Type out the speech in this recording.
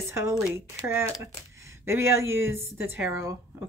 Holy crap. Maybe I'll use the tarot.